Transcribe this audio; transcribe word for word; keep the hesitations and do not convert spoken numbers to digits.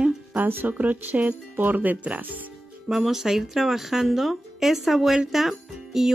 Paso crochet por detrás. Vamos a ir trabajando esta vuelta y